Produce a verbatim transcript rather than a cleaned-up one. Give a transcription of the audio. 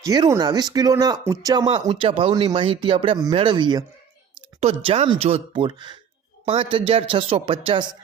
જીરુના વીસ કિલોના ઊંચામાં ઊંચા ભાવની માહિતી આપણે મેળવીએ તો જામ જોધપુર પાંચ હજાર છસો પચાસ.